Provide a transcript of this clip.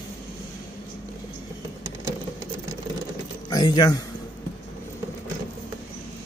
Ahí ya.